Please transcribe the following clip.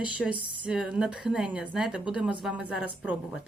Щось натхнення, знаєте, будемо з вами зараз пробувати.